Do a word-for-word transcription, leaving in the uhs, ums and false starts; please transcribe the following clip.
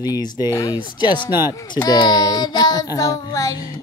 These days, just not today. Uh, that was so funny.